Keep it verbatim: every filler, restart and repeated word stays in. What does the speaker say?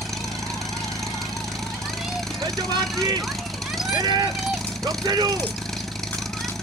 Peťo, mátni! Jede! Dopředu!